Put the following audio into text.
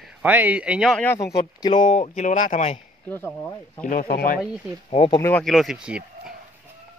ไอ้เงาะส่งสดกิโลละทำไม กิโล200 กิโล200 220 โอ้ผมนึกว่ากิโล10 ขีด